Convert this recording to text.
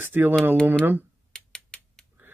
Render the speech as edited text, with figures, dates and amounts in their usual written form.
Steel and aluminum.